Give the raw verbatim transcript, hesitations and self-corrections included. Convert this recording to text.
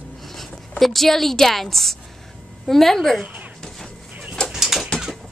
The jelly dance. Remember.